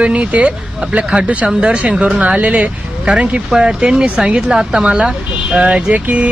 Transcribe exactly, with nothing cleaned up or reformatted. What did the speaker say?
ते आपल्या खाटूश्याम दर्शन करून आलेले, कारण की प- त्यांनी सांगितलं आता मला अं, जे की.